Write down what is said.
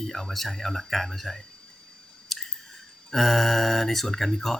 เอามาใช้เอาหลักการมาใช้ ในส่วนการวิเคราะห์